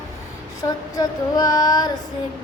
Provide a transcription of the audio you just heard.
স্বচ্ছ তোমার।